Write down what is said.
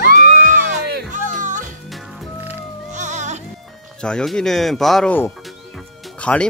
자, 여기는 바로.